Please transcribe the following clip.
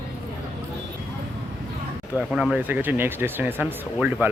তো এখন আমরা এসে গেছি next destination old.